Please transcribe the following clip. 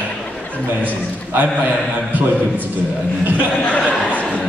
Amazing. I employ people to do it. I mean,